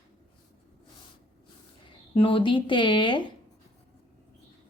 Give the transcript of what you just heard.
নদীতে।